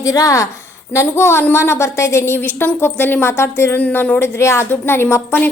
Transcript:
ಇದ್ದೀರಾ? ನನಗೂ ಅನುಮಾನ ಬರ್ತಾ ಇದೆ. ನೀವು ಇಷ್ಟೊಂದು ಕೋಪದಲ್ಲಿ ಮಾತಾಡ್ತಿರೋದನ್ನ ನೋಡಿದ್ರೆ ಆ ದುಡ್ಡನ್ನ ನಿಮ್ಮ ಅಪ್ಪನೇ.